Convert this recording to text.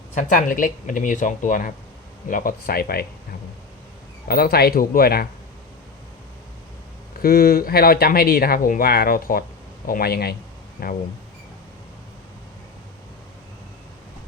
สั้นๆ เล็ก ๆ มันจะมีอยู่2ตัวนะครับ เราก็ใส่ไปนะครับผม เราต้องใส่ถูกด้วยนะ คือให้เราจำให้ดีนะครับผมว่าเราถอดออกมายังไงนะครับผม